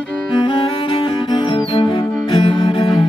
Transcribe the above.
(no speech)